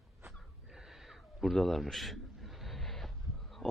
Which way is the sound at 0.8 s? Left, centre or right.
Centre.